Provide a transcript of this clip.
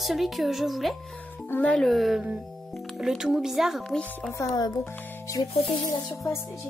Celui que je voulais. On a le tout mou bizarre, oui, enfin bon, je vais protéger la surface.